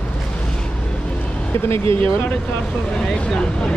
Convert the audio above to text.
कितने की है ये वाली? 450 रुपये।